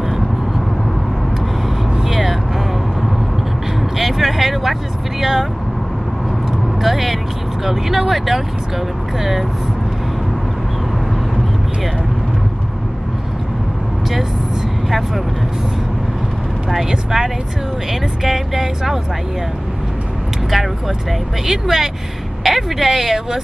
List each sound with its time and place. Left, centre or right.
2.0 s vehicle: centre
4.0 s a sound: centre
5.2 s speech: centre
6.8 s speech: centre
16.9 s speech: centre
21.5 s speech: centre
22.4 s a sound: centre
22.8 s speech: centre